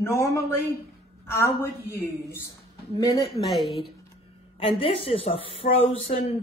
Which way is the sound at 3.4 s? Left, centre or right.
Centre.